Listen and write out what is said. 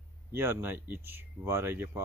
Iarna aici vara-i departe.